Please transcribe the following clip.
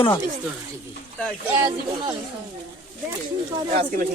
না। আজকে।